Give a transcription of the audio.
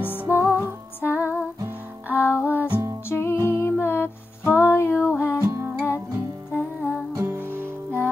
Small town. I was a dreamer before you went and let me down. Now.